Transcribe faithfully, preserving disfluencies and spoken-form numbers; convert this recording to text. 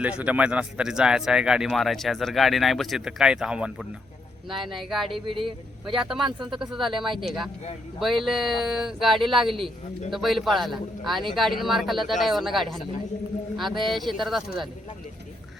उद्या मैदान असलं तरी जायचं आहे, गाडी मारायची आहे. जर गाडी नाही बसली तर काय येतं आव्हान पूर्ण? नाही नाही, गाडी बिडी म्हणजे आता माणसांचं कसं झालंय माहितीये का, बैल अं, गाडी लागली तर बैल पळाला आणि गाडीनं मार खाल्ला तर ड्रायव्हरनं गाडी हाणली. आता या क्षेत्रात असं झालं.